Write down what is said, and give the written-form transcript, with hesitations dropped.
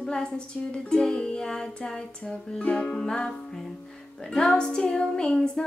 Blessings to the day I die. Tough luck, my friend. But no still means no.